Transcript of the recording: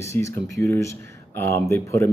Seize computers. They put them